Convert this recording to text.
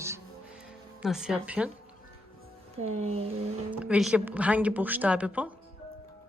Nasıl yapıyorsun? Böyle. Hangi Buchstabe bu?